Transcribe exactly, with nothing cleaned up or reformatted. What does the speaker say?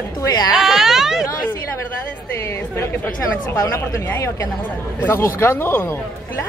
Actúe. Ah. No, sí, la verdad, este, espero que próximamente se pueda una oportunidad y aquí andamos. A, pues, ¿Estás buscando o no? Claro.